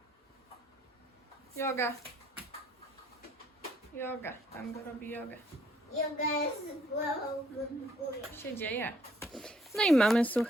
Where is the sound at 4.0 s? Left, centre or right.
Centre.